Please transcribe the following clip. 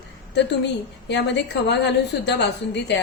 तर तुम्ही यामध्ये खवा घालून सुद्धा बासुंदी तयार.